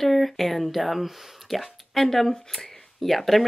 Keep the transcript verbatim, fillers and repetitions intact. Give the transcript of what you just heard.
And um, yeah, and um, yeah, but I'm